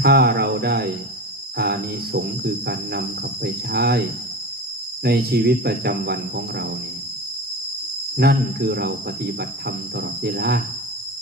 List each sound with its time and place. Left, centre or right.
0.0 s speech: right
5.0 s speech: right
8.2 s speech: right